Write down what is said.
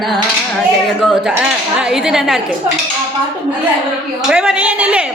ஜெய கோதா. இது நல்லா இருக்கு. பிரேமா, நீ இல்லை.